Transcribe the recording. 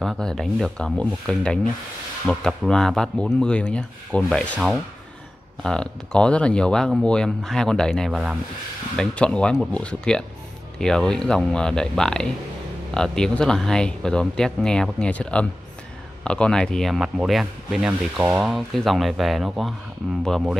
Các bác có thể đánh được mỗi một kênh đánh nhé, một cặp loa bass 40 nhé, côn 76. Có rất là nhiều bác mua em hai con đẩy này và làm đánh trọn gói một bộ sự kiện. Thì với những dòng đẩy bãi tiếng rất là hay. Và rồi em test nghe, bác nghe chất âm. Con này thì mặt màu đen, bên em thì có cái dòng này về nó có vừa màu đen.